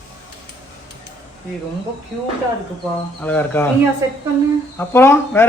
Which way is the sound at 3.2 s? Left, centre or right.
Centre.